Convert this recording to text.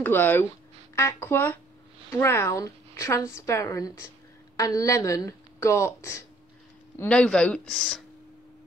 Glow, Aqua, Brown, Transparent and Lemon got no votes.